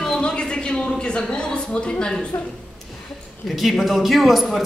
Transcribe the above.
Ноги, закинул руки за голову, смотрит на люстру. Какие потолки у вас в квартире?